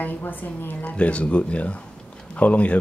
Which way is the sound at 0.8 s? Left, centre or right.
Left.